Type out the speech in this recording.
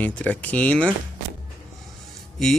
Entre a quina e